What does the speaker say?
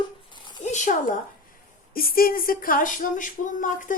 İnşallah isteğinizi karşılamış bulunmakta.